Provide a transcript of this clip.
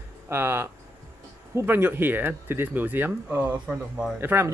Who bring you here to this museum? A friend of mine. A friend.